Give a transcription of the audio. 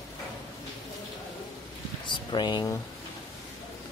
Spring.